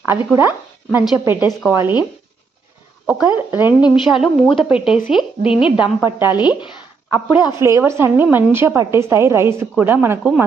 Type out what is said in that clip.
అవి కూడా మంచిగా పెట్టేసుకోవాలి. ఒక 2 నిమిషాలు మూత పెట్టేసి దీన్ని దమ్ పట్టాలి. అప్పుడే ఆ ఫ్లేవర్స్ అన్నీ మంచిగా పట్టేస్తాయి రైస్ కూడా మనకు.